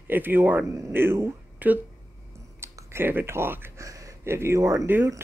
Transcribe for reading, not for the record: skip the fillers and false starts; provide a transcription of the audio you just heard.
If you are new to, can't even talk. If you are new